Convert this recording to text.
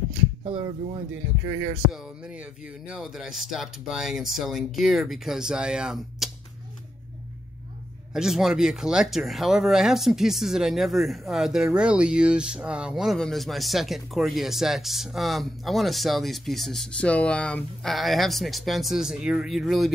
Hello everyone, Daniel Kerr here. So many of you know that I stopped buying and selling gear because I just want to be a collector. However, I have some pieces that I rarely use. One of them is my second Korg ESX. I want to sell these pieces. So I have some expenses that you'd really be